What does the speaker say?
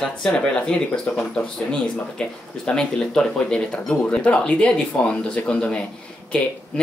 Poi alla fine di questo contorsionismo, perché giustamente il lettore poi deve tradurre, però l'idea di fondo, secondo me, che